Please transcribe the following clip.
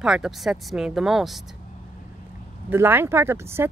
Part upsets me the most. The lying part upsets.